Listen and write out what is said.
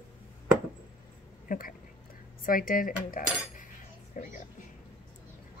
Okay, so I did end up, there we go.